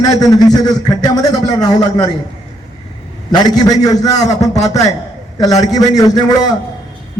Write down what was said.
नाही तर दिवसेंदिवस खड्ड्यामध्येच आपल्याला राहावं लागणार आहे. लाडकी बहीण योजना आपण पाहताय, त्या लाडकी बहीण योजनेमुळं.